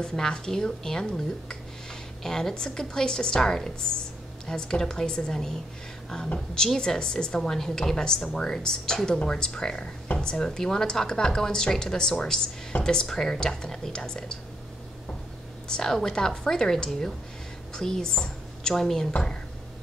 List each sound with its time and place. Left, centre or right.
0.0 s speech: centre
7.3 s speech: centre
15.7 s a woman's voice: centre